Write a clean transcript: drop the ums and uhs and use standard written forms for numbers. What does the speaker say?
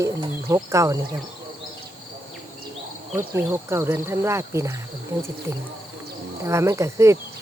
69นี่ก็ โอ้ยปี69เดือนธันวาปีหน้าเพิ่นจังสิเต็ม แต่ว่ามันก็คือ